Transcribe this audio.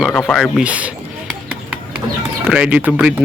Mga ka-Farmies. Ready to breed.